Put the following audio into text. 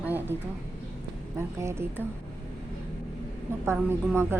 Kaya dito? Meron kaya dito? No, parang may gumagalaw.